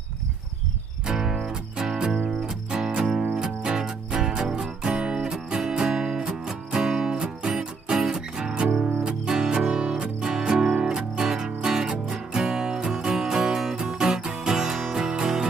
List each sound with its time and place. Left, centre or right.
1.0 s music: centre
2.4 s music: centre
13.0 s music: centre